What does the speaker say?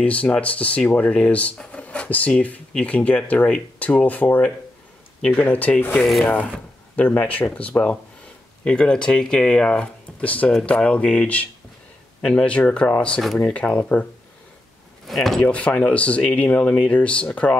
These nuts to see what it is, to see if you can get the right tool for it. You're going to take a, they're metric as well. You're going to take a just a dial gauge and measure across, like a vernier caliper, and you'll find out this is 80 millimeters across.